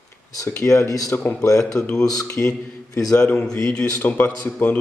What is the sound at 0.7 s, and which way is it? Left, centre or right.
Speech, left.